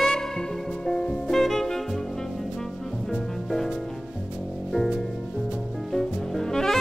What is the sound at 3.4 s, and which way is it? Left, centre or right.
Music, centre.